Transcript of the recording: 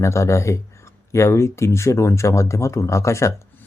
आले आहे. यावेळी 300 ड्रोनच्या माध्यमातून आकाशात.